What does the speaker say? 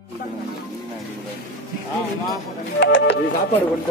சாப்பாடு.